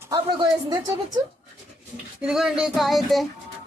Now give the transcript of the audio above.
అప్పుడు కోసేసింది చూపించు. ఇదిగోండి కాయ అయితే.